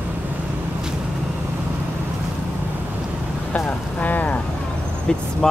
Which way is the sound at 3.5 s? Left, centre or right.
Left.